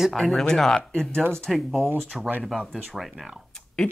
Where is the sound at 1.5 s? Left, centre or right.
Centre.